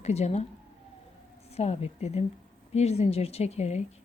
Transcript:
Sıkıcana sabitledim. Bir zincir çekerek.